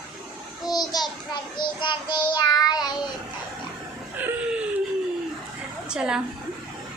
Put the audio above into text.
चला.